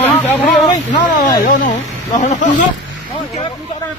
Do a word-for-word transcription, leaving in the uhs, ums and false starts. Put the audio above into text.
No, no, no, yo no. No, no.